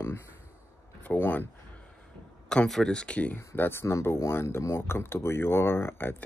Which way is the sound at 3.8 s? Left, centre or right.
Left.